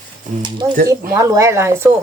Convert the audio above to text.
เบิ่งคลิปหมอรวยแล้วให้โชค